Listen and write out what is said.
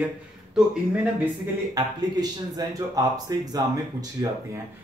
तो इनमें ना बेसिकली एप्लीकेशंस हैं जो आपसे एग्जाम में पूछी जाती हैं।